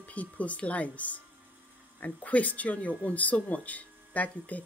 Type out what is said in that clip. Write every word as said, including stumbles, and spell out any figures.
People's lives and question your own so much that you get.